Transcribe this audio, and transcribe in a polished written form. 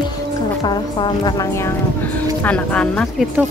Kalau kolam renang yang anak-anak itu.